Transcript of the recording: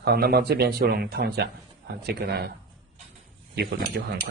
好，那么这边修容烫一下啊，这个呢，衣服呢就很快。